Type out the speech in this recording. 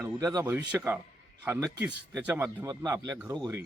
आणि उद्याचा भविष्यकाळ हा नक्कीच त्याच्या माध्यमातून आपल्या घरोघरी.